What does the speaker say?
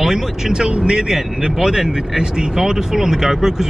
Much until near the end, and by then the SD card was full on the GoPro because